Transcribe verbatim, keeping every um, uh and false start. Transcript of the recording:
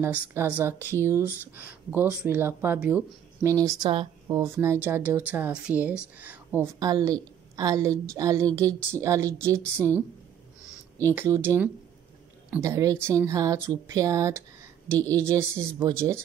Has accused Godswill Akpabio, Minister of Niger Delta Affairs, of allegedly including directing her to pad the agency's budget.